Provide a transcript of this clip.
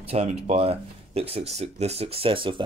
Determined by the success of